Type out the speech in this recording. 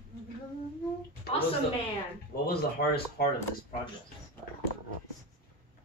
Awesome man. What was the hardest part of this project?